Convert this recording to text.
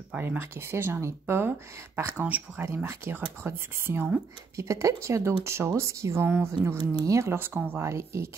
Ne vais pas aller marquer fait, j'en ai pas. Par contre, je pourrais aller marquer reproduction. Puis peut-être qu'il y a d'autres choses qui vont nous venir lorsqu'on va aller écrire.